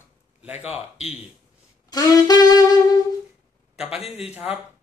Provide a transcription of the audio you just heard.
และก็ E กลับมาที่ C sharp.